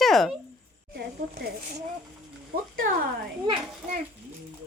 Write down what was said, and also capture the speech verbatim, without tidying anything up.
তো? পড়তে পড়তে হয়। না না।